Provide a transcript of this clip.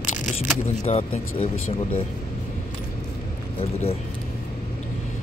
We should be giving God thanks every single day. Every day.